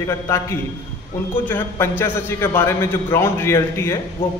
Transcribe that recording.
ताकि उनको जो है पंचायत सचिव के बारे में जो ग्राउंड रियलिटी है वो।